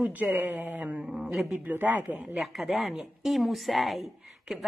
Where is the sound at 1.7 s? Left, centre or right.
Right.